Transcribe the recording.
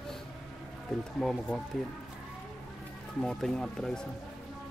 ទិញថ្មមកគ្រាប់ទៀតថ្មទិញអត់ត្រូវសោះ។